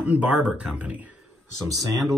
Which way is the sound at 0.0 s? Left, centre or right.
Centre.